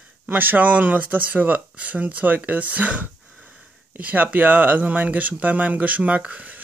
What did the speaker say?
Mal schauen, was das für ein Zeug ist. Ich habe ja, also bei meinem Geschmack.